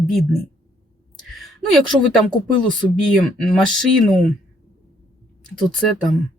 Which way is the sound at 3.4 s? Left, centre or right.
Centre.